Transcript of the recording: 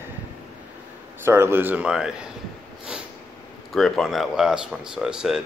Started losing my grip on that last one, so I said,